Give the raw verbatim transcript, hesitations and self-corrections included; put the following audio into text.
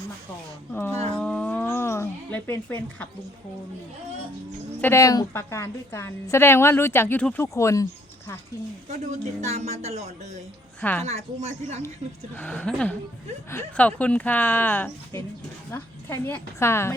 มาก่อน อ๋อ เลยเป็นแฟนคลับลุงพล แสดง สมุทรปราการด้วยกัน แสดงว่ารู้จัก YouTube ทุกคน ค่ะที่นี่ ก็ดูติดตามมาตลอดเลย ค่ะ ขนาดกูมาที่หลังยังรู้จัก ขอบคุณค่ะ เป็นเนาะแค่เนี้ย ค่ะ